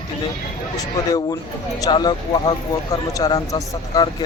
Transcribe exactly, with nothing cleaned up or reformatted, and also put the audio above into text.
वतीने पुष्प देऊन चालक, वाहक व कर्मचाऱ्यांचा सत्कार केला.